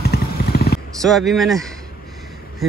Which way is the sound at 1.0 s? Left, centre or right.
Centre.